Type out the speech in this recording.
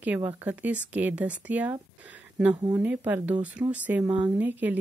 के वक्त इसके दस्तयाब न होने पर दूसरों से मांगने के।